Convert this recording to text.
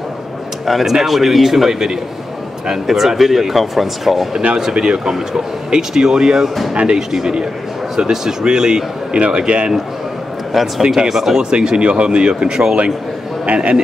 And now we're doing two-way video. And it's a video conference call. And now it's a video conference call. HD audio and HD video. So this is really, you know, again, that's thinking about all the things in your home that you're controlling. And